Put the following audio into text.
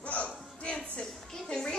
Whoa, dancing. Henry.